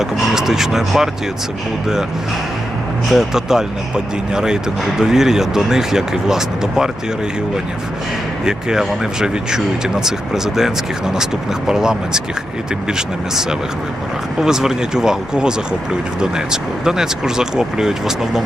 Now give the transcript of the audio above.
Комуністичної партії це буде те тотальне падіння рейтингу довір'я до них, як і власне до Партії регіонів, яке вони вже відчують і на цих президентських, на наступних парламентських, і тим більш на місцевих виборах. Бо ви зверніть увагу, кого захоплюють в Донецьку. В Донецьку ж захоплюють в основному.